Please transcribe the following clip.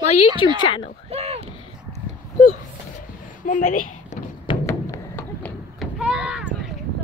My YouTube channel. Come on, baby.